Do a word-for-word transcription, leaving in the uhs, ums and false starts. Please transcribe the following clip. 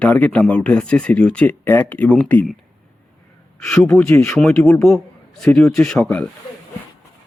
Target number উঠে আসছে সেটি হচ্ছে এক এবং তিন। শুভ যে সময়টি বলবো সেটি হচ্ছে সকাল।